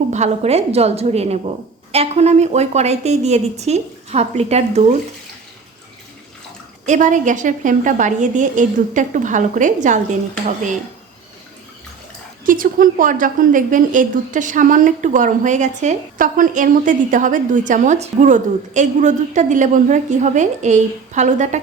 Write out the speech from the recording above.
খুব ভালো করে জল ঝরিয়ে নেব। এখন আমি ওই কড়াইতেই দিয়ে দিচ্ছি হাফ লিটার দুধ। এবারে গ্যাসের ফ্লেমটা বাড়িয়ে দিয়ে এই দুধটা একটু ভালো করে জাল দিয়ে নিতে হবে। কিছুক্ষণ পর যখন দেখবেন এই দুধটা সামান্য একটু গরম হয়ে গেছে, তখন এর মধ্যে দিতে হবে 2 চামচ গুঁড়ো দুধ। এই গুঁড়ো দুধটা দিলে বন্ধুরা কি হবে, এই ফালুদাটা